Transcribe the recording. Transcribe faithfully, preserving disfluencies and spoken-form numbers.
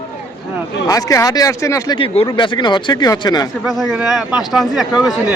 আজকে হাটে আসছেন, আসলে কি গরু বেচা কিনা হচ্ছে কি হচ্ছে না? বেচা কিনা পাঁচটা আনছি, একটাও বেশি নেই।